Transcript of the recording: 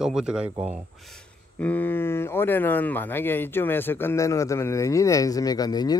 또 붙어가 있고, 올해는 만약에 이쯤에서 끝내는 것 같으면 내년에 있습니까? 내년에.